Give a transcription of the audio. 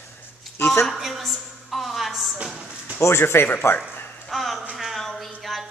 Ethan? It was awesome. What was your favorite part? How we got